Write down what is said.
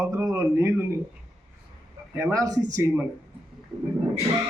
సముద్రంలో నీళ్ళని ఎనాలిసిస్ చేయమని.